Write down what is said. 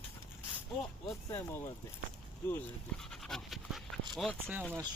О, оце молодець. Дуже дуже. О, оце у нас.